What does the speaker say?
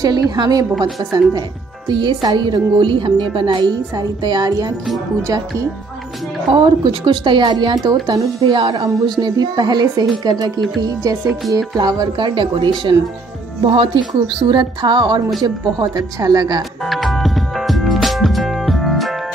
Specially हमें बहुत पसंद है। तो ये सारी रंगोली हमने बनाई, सारी तैयारियां की, पूजा की और कुछ कुछ तैयारियां तो तनुज भैया और अंबुज ने भी पहले से ही कर रखी थी, जैसे कि ये फ्लावर का डेकोरेशन बहुत ही खूबसूरत था और मुझे बहुत अच्छा लगा।